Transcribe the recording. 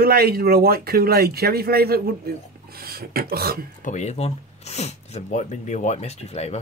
Kool-Aid or a white Kool-Aid cherry flavour. Probably is one. There's a white, be a white mystery flavour.